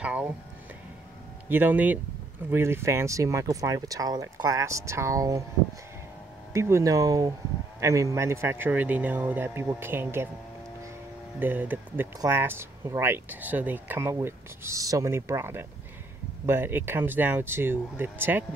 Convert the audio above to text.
Towel. You don't need really fancy microfiber towel like Glass towel. People know, I mean, manufacturer, they know that people can't get the glass right, so they come up with so many products. But it comes down to the tech.